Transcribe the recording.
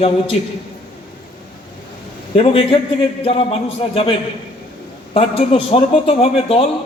উচিত। এবং এখান থেকে যারা মানুষরা যাবেন তার জন্য সর্বতোভাবে দল।